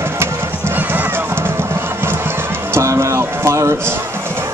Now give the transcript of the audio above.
Timeout, Pirates.